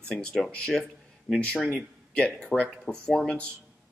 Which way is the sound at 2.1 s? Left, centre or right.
Left.